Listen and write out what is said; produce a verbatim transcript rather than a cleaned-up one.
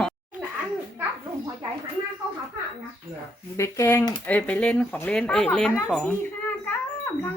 อันกับลมหัวใจหันหน้าเข้าหาพระนะ ไปแกล้ง เอ้ยไปเล่นของเล่น เอ้ยเล่นของ สี่ห้าเก้า